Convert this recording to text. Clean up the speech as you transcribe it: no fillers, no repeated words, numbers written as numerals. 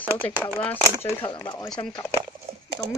手直球啦、扇水球同埋愛心球。咁。